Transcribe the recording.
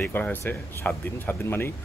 করা হয়েছে 7 দিন। 7 দিন মানেই।